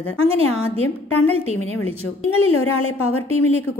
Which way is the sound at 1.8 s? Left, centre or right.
Left.